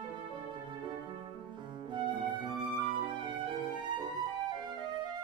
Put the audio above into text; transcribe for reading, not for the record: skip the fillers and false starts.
(no speech)